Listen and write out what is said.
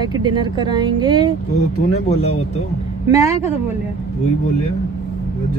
कि डिनर कराएंगे। तो तूने बोला वो तो। मैं कब बोलिया? तू ही बोलिया।